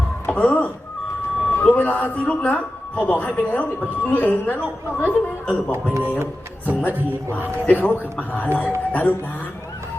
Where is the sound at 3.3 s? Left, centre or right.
Left.